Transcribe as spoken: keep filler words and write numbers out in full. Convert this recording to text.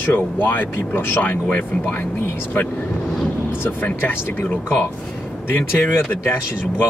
Sure why people are shying away from buying these, but it's a fantastic little car. The interior, the dash is well.